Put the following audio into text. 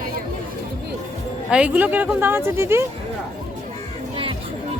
আর এগুলো কিরকম দাম আছে দিদি?